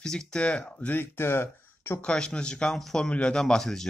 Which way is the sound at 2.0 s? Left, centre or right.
Centre.